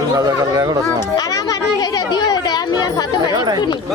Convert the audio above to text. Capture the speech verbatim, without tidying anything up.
আর আমার এটা দিও, এটা আমি আর ফাতেমা একটু নি।